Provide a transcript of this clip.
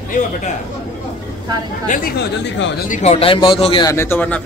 नहीं हुआ बेटा, जल्दी खाओ जल्दी खाओ जल्दी खाओ, टाइम बहुत हो गया, नहीं तो वरना।